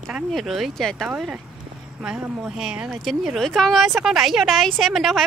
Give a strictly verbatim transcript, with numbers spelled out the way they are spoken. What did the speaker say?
Tám giờ rưỡi trời tối rồi. Mà hôm mùa hè là chín giờ rưỡi. Con ơi, sao con đẩy vô đây? Xe mình đâu phải.